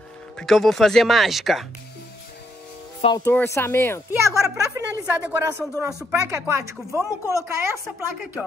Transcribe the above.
Porque eu vou fazer mágica. Faltou orçamento. E agora, pra finalizar a decoração do nosso parque aquático, vamos colocar essa placa aqui, ó.